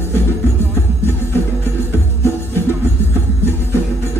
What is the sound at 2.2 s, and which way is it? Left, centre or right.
Music, left.